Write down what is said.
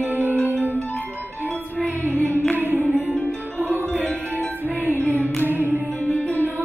It's raining, raining. Oh baby, it's raining, raining. You know.